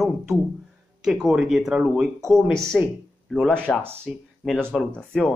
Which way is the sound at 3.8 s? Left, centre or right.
Right.